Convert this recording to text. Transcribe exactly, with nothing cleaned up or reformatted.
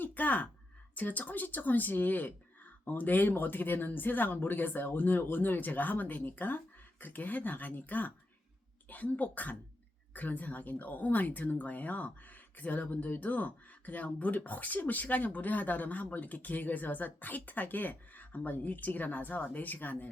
하니까 제가 조금씩 조금씩 어, 내일 뭐 어떻게 되는 세상을 모르겠어요. 오늘 오늘 제가 하면 되니까 그렇게 해 나가니까 행복한 그런 생각이 너무 많이 드는 거예요. 그래서 여러분들도 그냥 무리, 혹시 뭐 시간이 무리하다 그러면 한번 이렇게 계획을 세워서 타이트하게 한번 일찍 일어나서 내 시간을.